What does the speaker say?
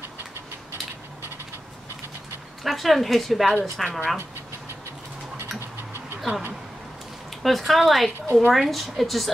Actually, doesn't taste too bad this time around. But it's kind of like orange. It just